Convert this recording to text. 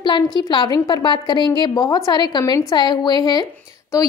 Plant की flowering पर बात करेंगे। बहुत सारे कमेंट्स आए हुए हैं, तो।